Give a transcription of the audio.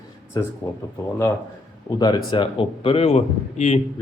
це скло. Тобто вона удариться об перило і.